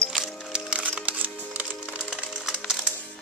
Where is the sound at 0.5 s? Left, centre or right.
Centre.